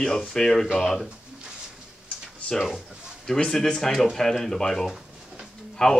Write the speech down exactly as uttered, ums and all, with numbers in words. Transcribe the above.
A fair God. So, do we see this kind of pattern in the Bible? How